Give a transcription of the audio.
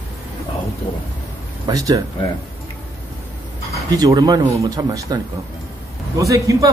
아우, 뜨거워. 맛있지? 네. 비지 오랜만에 먹으면 참 맛있다니까. 요새 김밥.